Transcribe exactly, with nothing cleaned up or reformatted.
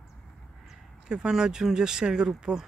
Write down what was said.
che vanno ad aggiungersi al gruppo.